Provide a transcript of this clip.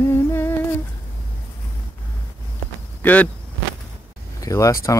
Good. Okay, last time